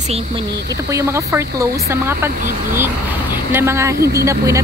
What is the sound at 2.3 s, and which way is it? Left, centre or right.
Speech, right.